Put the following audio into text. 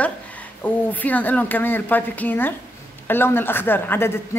وفينا نقول لهم كمان ال pipe cleaner. اللون الأخضر عدد 2.